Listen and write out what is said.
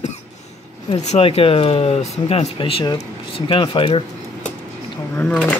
It's like some kind of spaceship, some kind of fighter. Don't remember what.